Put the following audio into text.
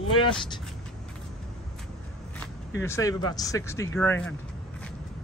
List, you're gonna save about 60 grand.